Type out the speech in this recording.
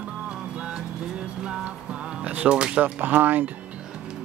That silver stuff behind.